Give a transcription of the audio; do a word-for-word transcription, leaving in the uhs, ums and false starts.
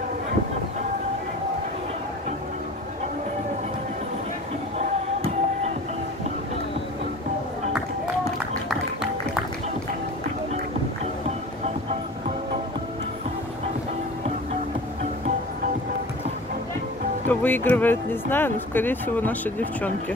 Кто выигрывает, не знаю, но, скорее всего, наши девчонки.